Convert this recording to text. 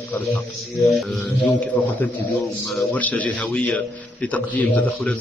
اليوم كيف قلت أنت، اليوم ورشة جهوية لتقديم تدخلات.